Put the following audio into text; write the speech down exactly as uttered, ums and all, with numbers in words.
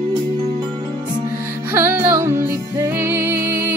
A lonely place.